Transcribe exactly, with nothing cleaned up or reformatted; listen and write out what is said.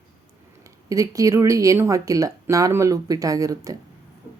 ಇದಕ್ಕೆ ಈರುಳ್ಳಿ ಏನೂ ಹಾಕಿಲ್ಲ, ನಾರ್ಮಲ್ ಉಪ್ಪಿಟ್ಟಾಗಿರುತ್ತೆ.